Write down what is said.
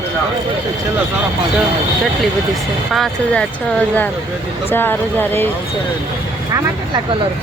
છેલ્લા 5.5. જો, કેટલી બધી છે, 5000, 6000, 4000 એવી જ છે. આમાં કેટલા કલર?